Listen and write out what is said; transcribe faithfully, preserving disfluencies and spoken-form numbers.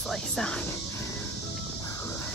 Like sound.